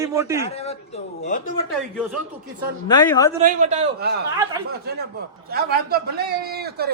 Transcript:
મોટી. તારે હવે તો હદ વટાવી ગયો છો તું કિશન. નહીં, હદ નહીં વટાયો. હા, બસ એને આ વાત તો ભલે એ કરે.